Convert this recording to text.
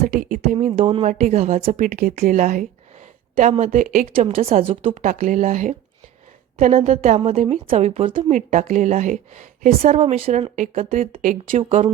इथे मी 2 वाटी गव्हाचं पीठ घेतलेलं आहे. त्यामध्ये 1 चमचा साजूक तूप टाकलेलं आहे. त्यानंतर त्यामध्ये मी चवीपुरतं मीठ टाकलेलं आहे. हे सर्व मिश्रण एकत्रित एकजीव करून.